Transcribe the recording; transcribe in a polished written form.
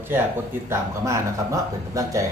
แชร์กดติดตามเข้ามานะครับเนาะเป็นกำลังใจ